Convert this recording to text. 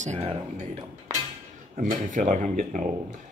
I don't need them. They make me feel like I'm getting old.